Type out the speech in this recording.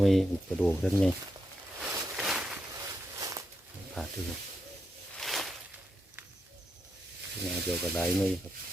วยกระโดดทั้งไง ผาดด้วยครับ งาเดียวกับหลายหน่วยครับ